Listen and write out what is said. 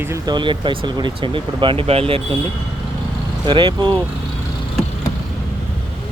Diesel tollgate పైసలు కూడా ఇచ్చిండు. ఇప్పుడు బండి బయలుదేరుతుంది. రేపు.